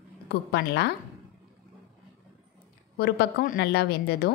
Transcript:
Cook பண்ணலாம். ஒரு பக்கம் நல்லா வெந்ததும்.